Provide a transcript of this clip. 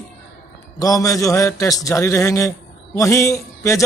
गांव में जो है टेस्ट जारी रहेंगे। वहीं पेयजल।